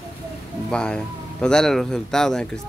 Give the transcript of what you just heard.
Vaya. Entonces dale los resultados, doña Cristina.